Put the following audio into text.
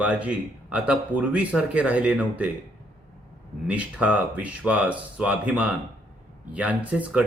बाजी आता पूर्वीसारखे राहिले नव्हते. निष्ठा, विश्वास, स्वाभिमान यांचेच.